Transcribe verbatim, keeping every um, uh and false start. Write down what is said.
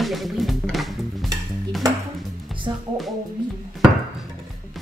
Pe pâine. E timpul să o ouvim.